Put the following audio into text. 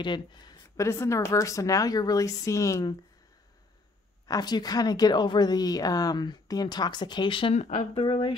But it's in the reverse, so now you're really seeing, after you kind of get over the intoxication of the